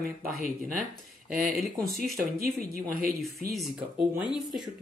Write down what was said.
Da rede, né? Ele consiste em dividir uma rede física ou uma infraestrutura.